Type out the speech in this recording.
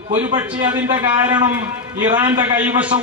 ഒരുപക്ഷെ അതിന്റെ കാരണം ഇറാന്റെ കൈവശം.